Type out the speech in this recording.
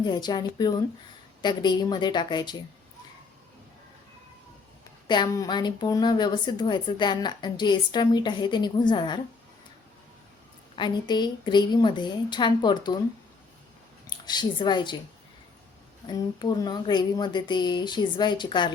घ्यायचे आणि पिळून त्या ग्रेव्हीमध्ये टाकायचे त्या आणि पूर्ण व्यवस्थित धुवायचं. त्यांना जे एक्स्ट्रा मीठ आहे ते निघून जाणार आणि ते ग्रेव्हीमध्ये छान परतून शिजवायचे आणि पूर्ण ग्रेव्हीमध्ये ते शिजवायचे कारले.